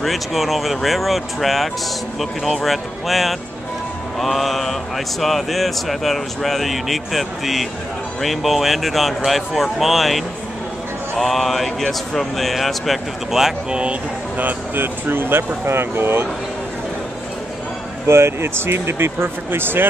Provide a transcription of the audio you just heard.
Bridge going over the railroad tracks, looking over at the plant. I saw this. I thought it was rather unique that the rainbow ended on Dryfork Mine. I guess from the aspect of the black gold, not the true leprechaun gold. But it seemed to be perfectly centered.